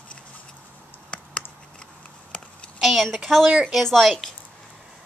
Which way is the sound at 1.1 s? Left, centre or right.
Centre.